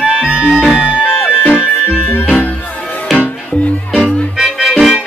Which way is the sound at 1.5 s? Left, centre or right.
Left.